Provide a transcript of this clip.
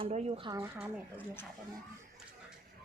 ด้วยยูคานะคะเนี่ยตัวยูคาตัวนี้ค่ะ